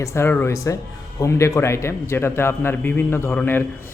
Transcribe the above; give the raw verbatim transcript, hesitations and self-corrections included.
এছাড়াও রয়েছে home decor item, যেটাতে আপনার বিভিন্ন ধরনের।